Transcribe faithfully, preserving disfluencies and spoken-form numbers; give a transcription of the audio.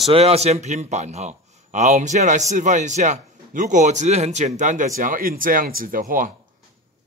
所以要先拼版哈。好，我们现在来示范一下，如果只是很简单的想要印这样子的话。